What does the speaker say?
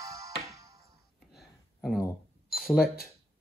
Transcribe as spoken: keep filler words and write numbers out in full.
And I'll select.